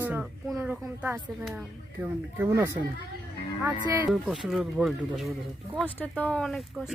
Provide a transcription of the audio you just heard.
কোন রকম তো আছে ভাইয়া। কেমন কেমন আছেন? আছে। কষ্ট করে বলেন একটু দর্শকদের সাথে। কষ্ট তো অনেক কষ্ট।